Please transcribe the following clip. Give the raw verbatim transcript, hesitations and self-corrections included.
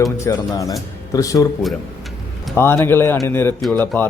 ചേർന്നാണ് തൃശ്ശൂർ പൂരം. ആനകളെ അണിനിരത്തിയുള്ള.